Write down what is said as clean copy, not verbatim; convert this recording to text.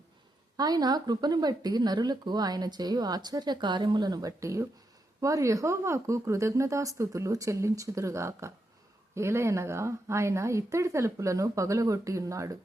ఆయన కృపను బట్టి నరులకు ఆయన చేయు ఆశ్చర్య కార్యములను బట్టి వారు యెహోవాకు కృతజ్ఞతాస్తుతులు చెల్లించుదురుగాక. ఏలయనగా ఆయన ఇత్తడి తలుపులను పగలగొట్టి ఉన్నాడు.